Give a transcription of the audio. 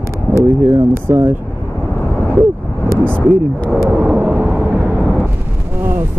Over here on the side. Whew, they be speeding. Oh, so